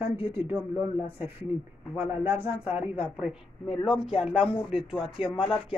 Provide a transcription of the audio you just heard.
Quand Dieu te donne l'homme là, c'est fini. Voilà, l'argent, ça arrive après. Mais l'homme qui a l'amour de toi, tu es malade, qui